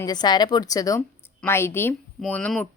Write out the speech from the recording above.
പഞ്ചസാര പൊടിച്ചതും മൈദയും 3 മുട്ട.